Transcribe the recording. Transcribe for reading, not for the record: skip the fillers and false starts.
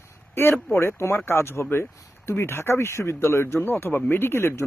এরপরে তোমার কাজ হবে তুমি ঢাকা বিশ্ববিদ্যালয়ের জন্য অথবা মেডিকেলের জন্য।